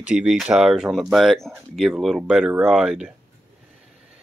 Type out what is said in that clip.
ATV tires on the back to give a little better ride.